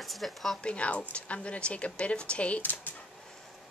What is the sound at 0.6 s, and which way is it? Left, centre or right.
Speech, left.